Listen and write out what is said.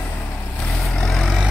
(no speech)